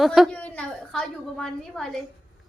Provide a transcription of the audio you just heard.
คนยืนน่ะเขาอยู่ประมาณนี้พอเลย